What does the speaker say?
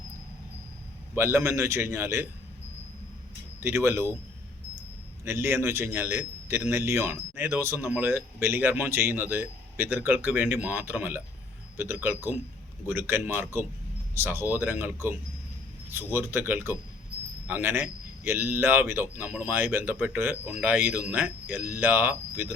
വല്ലം എന്ന് വെച്ച് കഴിഞ്ഞാൽ തിരുവല്ലവും നെല്ലി എന്ന് വെച്ച് കഴിഞ്ഞാൽ തിരുനെല്ലിയുമാണ്. അന്നേ ദിവസം നമ്മൾ ബലികർമ്മം ചെയ്യുന്നത് പിതൃക്കൾക്ക് വേണ്ടി മാത്രമല്ല, പിതൃക്കൾക്കും ഗുരുക്കന്മാർക്കും സഹോദരങ്ങൾക്കും സുഹൃത്തുക്കൾക്കും അങ്ങനെ എല്ലാവിധം നമ്മളുമായി ബന്ധപ്പെട്ട് ഉണ്ടായിരുന്ന എല്ലാ.